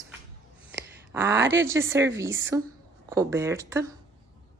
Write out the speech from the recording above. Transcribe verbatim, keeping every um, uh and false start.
A área de serviço coberta.